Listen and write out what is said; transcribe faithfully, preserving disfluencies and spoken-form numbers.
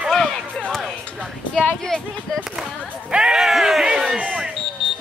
Yeah, I can see this now. Hey!